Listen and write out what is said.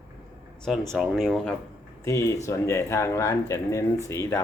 ส้น 2 นิ้วครับ ที่ส่วนใหญ่ทางร้านจะเน้นสีดำ